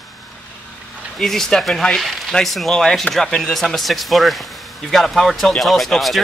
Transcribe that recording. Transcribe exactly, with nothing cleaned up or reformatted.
Easy step in height, nice and low. I actually drop into this. I'm a six footer. You've got a power tilt and telescope Yeah, like right now, as I steering.